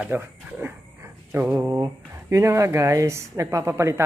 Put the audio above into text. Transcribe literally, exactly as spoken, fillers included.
So, yun na nga guys, nagpapapalit.